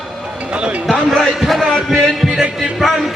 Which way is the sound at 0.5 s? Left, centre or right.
Right.